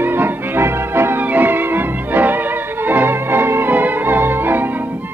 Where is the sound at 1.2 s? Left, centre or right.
Right.